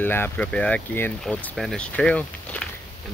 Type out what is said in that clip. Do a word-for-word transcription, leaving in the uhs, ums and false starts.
La propiedad aquí en Old Spanish Trail.